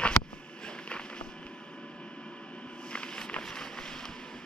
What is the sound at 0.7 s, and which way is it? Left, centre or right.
Walk, left.